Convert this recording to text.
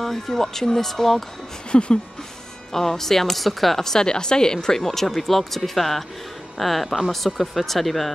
If you're watching this vlog. Oh, see, I'm a sucker. I've said it, I say it in pretty much every vlog, to be fair. But I'm a sucker for teddy bears.